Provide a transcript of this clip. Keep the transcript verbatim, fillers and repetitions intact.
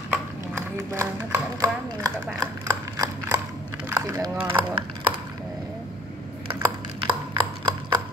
Đi bơ hấp dẫn quá luôn các bạn, rất là ngon luôn. Đấy.